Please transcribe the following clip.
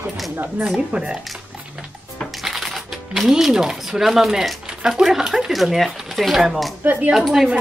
何これ。ミーのそら豆。あ、これ入ってたね、前回も。 But the other one.